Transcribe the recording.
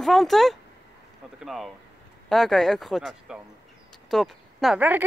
Van te? Van te knauwen. Oké, ook goed. Top. Nou, werken.